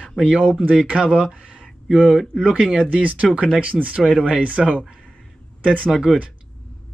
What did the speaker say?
When you open the cover, you're looking at these two connections straight away, so that's not good.